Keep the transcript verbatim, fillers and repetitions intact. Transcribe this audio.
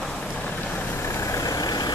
(no speech)